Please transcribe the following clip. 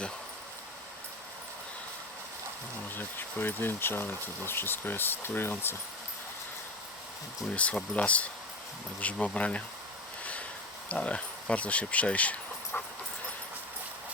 Może jakiś pojedynczy, ale to wszystko jest trujące. Ogólnie słaby las na grzybobranie. Ale warto się przejść.